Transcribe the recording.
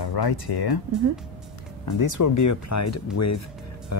Right here. And this will be applied with